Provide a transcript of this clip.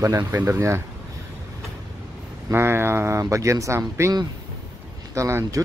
Ban dan fendernya. Nah, bagian samping kita lanjut.